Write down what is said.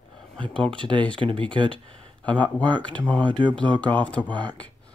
My blog today is going to be good. I'm at work tomorrow. I do a blog after work.